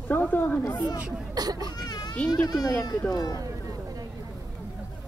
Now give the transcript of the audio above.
創造花火、新緑の躍動。